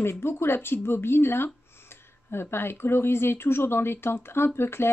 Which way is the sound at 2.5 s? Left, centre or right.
Left.